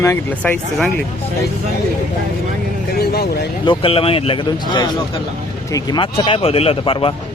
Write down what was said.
मागितलं. साईज तर चांगली. लोकलला मागितलं का 240? ठीक आहे. मागचा काय भाव दिला होता परवा?